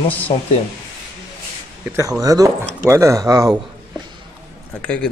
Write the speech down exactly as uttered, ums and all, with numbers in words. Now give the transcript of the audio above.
نص سنتيم يطيحوا هادو. وعلاه ها هو هكا.